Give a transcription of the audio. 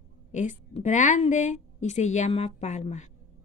Es grande y se llama palma.